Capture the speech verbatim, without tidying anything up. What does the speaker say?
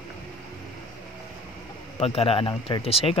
Pagkaraan ng thirty seconds,